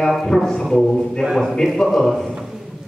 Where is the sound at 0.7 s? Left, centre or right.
Centre.